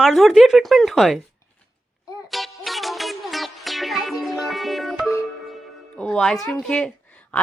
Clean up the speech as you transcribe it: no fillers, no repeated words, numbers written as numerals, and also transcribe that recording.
মারধর দিয়ে ট্রিটমেন্ট হয়? ও আইসক্রিম খেয়ে।